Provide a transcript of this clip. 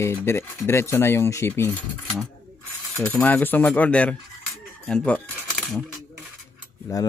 Diretso na yung shipping, no? So sa mga gustong mag-order, yan po, no? Lalo